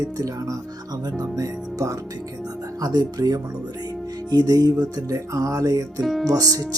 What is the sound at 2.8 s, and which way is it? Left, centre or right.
Music, right.